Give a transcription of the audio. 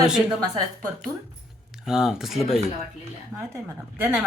मसाला परतून. हां, तसलं पाहिजे. माहित आहे मला, ते नाही.